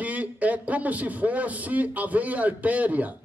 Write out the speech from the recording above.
Que é como se fosse a veia artéria.